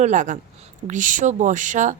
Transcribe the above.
লাগান। গ্রীষ্ম, বর্ষা।